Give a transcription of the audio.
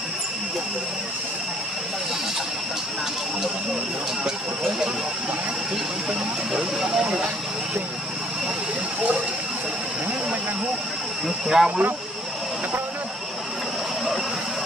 Ngam.